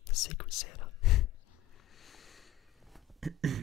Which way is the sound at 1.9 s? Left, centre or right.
Left.